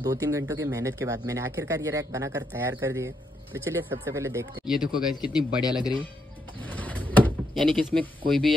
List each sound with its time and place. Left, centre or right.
0.0 s speech: centre
5.6 s speech: centre
6.8 s door: centre
8.3 s speech: centre